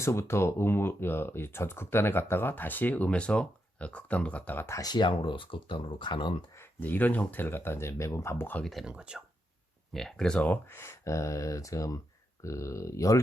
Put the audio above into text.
에서부터 극단에 갔다가 다시 음에서 극단으로 갔다가 다시 양으로 극단으로 가는 이제 이런 형태를 갖다 이제 매번 반복하게 되는 거죠. 예, 그래서 지금 그 열.